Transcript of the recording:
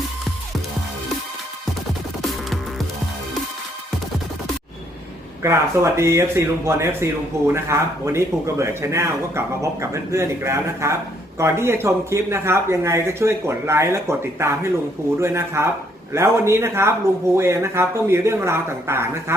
กราบสวัสดี FC ลุงพล FC ลุงภูนะครับ วันนี้ภูกระเบิด Channel ก็กลับมาพบกับเพื่อนๆอีกแล้วนะครับ ก่อนที่จะชมคลิปนะครับ ยังไงก็ช่วยกดไลค์และกดติดตามให้ลุงภูด้วยนะครับ แล้ววันนี้นะครับลุงภูเองนะครับก็มีเรื่องราวต่างๆนะครับ